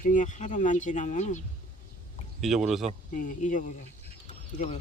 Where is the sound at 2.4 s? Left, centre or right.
Centre.